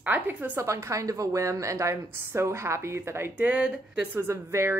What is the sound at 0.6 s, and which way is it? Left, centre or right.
Speech, right.